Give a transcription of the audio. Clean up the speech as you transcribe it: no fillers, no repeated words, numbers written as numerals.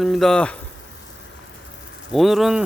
입니다. 오늘은